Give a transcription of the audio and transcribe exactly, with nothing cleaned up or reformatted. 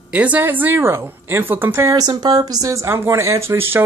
is at zero. And for comparison purposes, I'm going to actually show